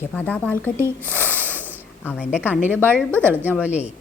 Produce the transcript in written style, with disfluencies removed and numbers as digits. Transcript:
അപ്പോൾ അതാ പാൽക്കട്ടി. അവന്റെ കണ്ണിൽ ബൾബ് തെളിഞ്ഞ പോലെ.